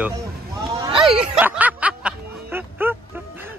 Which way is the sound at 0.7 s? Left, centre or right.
Centre.